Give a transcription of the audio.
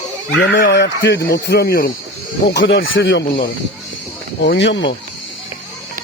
Yemeği ayakta yedim, oturamıyorum. O kadar seviyorum bunları. Oynuyor mu?